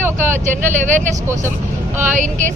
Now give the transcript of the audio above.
ఒక general awareness కోసం in case.